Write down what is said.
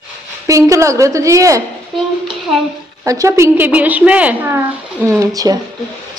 Pink लग रहा तुझे ये? पिंक है। अच्छा, पिंक के भी उसमें? हाँ। अच्छा।